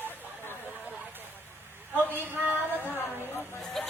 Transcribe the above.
โชคดีครับน้าไทย